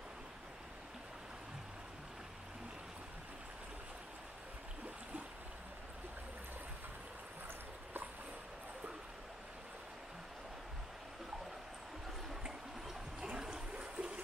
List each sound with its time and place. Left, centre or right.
12.4 s water: centre